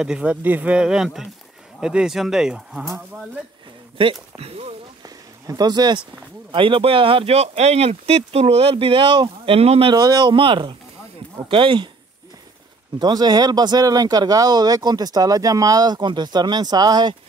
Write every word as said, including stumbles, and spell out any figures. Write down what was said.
Es dif- diferente. Es decisión de ellos. Ajá. Sí. Entonces, ahí lo voy a dejar yo en el título del video, el número de Omar. Ok. Entonces él va a ser el encargado de contestar las llamadas, contestar mensajes.